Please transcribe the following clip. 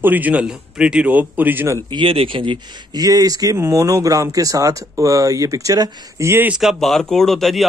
Original pretty रोब original. ये देखें जी, ये इसकी मोनोग्राम के साथ ये पिक्चर है। ये इसका बार कोड होता है जी।